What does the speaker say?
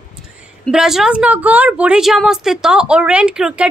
ବ୍ରଜରାଜନଗର ବୁଢ଼ୀଜାମ ସ୍ଥିତ Orient cricket.